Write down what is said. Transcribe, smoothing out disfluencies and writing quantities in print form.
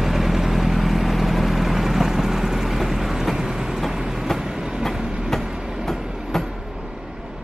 (no speech)